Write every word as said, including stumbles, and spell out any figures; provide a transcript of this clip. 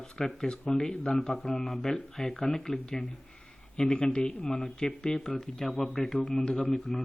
Subscribe చేసుకోండి. దాని పక్కన ఉన్న బెల్ ఐకాన్ని క్లిక్ చేయండి. ఎందుకంటే మనం చెప్పే ప్రతి జాబ్ అప్డేటు ముందుగా మీకు.